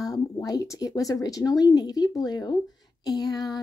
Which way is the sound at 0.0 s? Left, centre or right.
Left.